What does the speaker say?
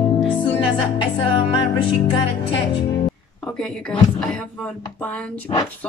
Soon as I ice her on my wrist, she got attached. Okay, you guys, I have a bunch of